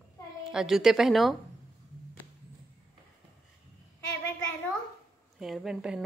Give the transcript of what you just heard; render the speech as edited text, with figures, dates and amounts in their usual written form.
और जूते पहनो, हेयर बैंड पहनो। हेयर बैंड पहनो।